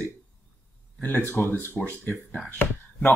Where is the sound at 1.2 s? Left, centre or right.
Left.